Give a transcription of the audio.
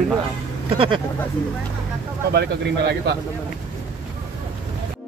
Maaf. Pak, balik ke Gerindra lagi, Pak.